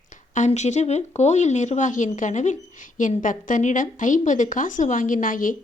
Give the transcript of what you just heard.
அன்றிரவு கோயில் நிர்வாகியின் கனவில், என் பக்தனிடம் 50 காசு வாங்கினாயே,